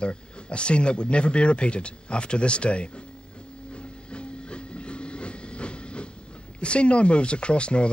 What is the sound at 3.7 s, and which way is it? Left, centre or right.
Train, left.